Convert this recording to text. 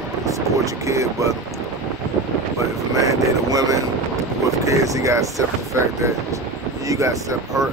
Support your kid, but if a man date a woman with kids, he got to accept the fact that you got to accept her.